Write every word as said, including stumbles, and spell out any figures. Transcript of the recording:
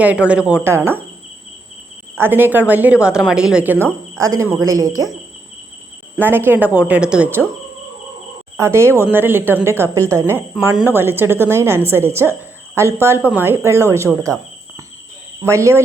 ആയിട്ടുള്ളൊരു പോട്ടാണ്. അതിനേക്കാൾ വലിയൊരു പാത്രം അടിയിൽ വയ്ക്കുന്നു. അതിന് മുകളിലേക്ക് നനയ്ക്കേണ്ട പോട്ട് എടുത്തു വെച്ചു. അതേ ഒന്നര ലിറ്ററിന്റെ കപ്പിൽ തന്നെ മണ്ണ് വലിച്ചെടുക്കുന്നതിനനുസരിച്ച് അല്പാൽപമായി വെള്ളം ഒഴിച്ചു കൊടുക്കാം. വലിയ.